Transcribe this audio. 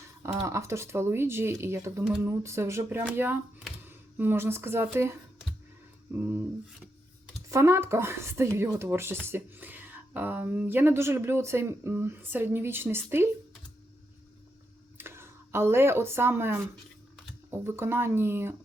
Авторства Луїджі, і я так думаю, ну це вже прям я, можна сказати, фанатка стаю його творчості. Я не дуже люблю цей середньовічний стиль, але от саме у виконанні.